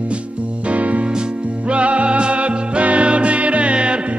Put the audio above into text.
Rocks pounded and